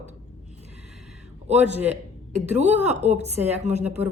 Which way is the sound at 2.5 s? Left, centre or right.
Right.